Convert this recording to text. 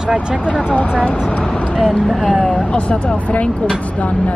Wij checken dat altijd. En als dat overeenkomt, dan